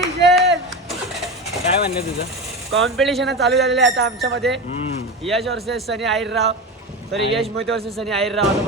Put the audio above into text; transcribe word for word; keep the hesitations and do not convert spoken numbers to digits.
काय म्हणणं तुझं? कॉम्पिटिशन चालू झालेलं आहे आता आमच्यामध्ये. यश वर्सेस सनी आहिरराव, सॉरी, यश मोहिते वर्सेस सनी आहिरराव. आता.